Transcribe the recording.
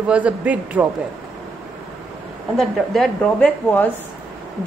Was a big drawback, and that drawback was